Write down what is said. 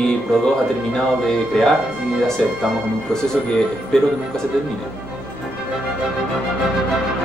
Pro2 ha terminado de crear y de hacer. Estamos en un proceso que espero que nunca se termine.